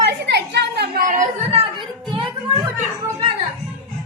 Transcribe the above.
పరిస్థితి ఎట్లా ఉందమ్మా? రోజు నాకైతే కేక్ కూడా కొట్టిండు.